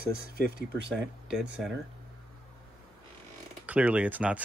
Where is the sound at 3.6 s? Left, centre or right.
Centre.